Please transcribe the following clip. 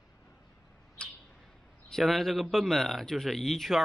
现在这个笨笨啊，就是一去二。